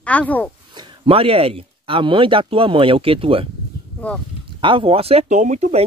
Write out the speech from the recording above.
Avô. Marielle, a mãe da tua mãe é o que tu é? Vó. A avó acertou muito bem.